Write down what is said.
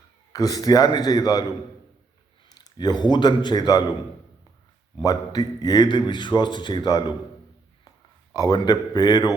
ക്രിസ്ത്യാനി ചെയ്താലും യഹൂദൻ ചെയ്താലും മറ്റ് ഏത് വിശ്വാസി ചെയ്താലും അവന്റെ പേരോ.